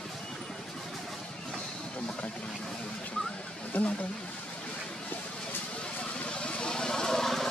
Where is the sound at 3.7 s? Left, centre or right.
Left.